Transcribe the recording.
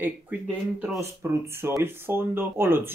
E qui dentro spruzzo il fondo o lo